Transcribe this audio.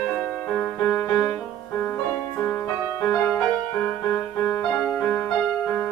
(no speech)